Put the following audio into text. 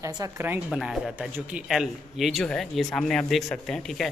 ऐसा क्रैंक बनाया जाता है जो कि एल, ये जो है ये सामने आप देख सकते हैं, ठीक है।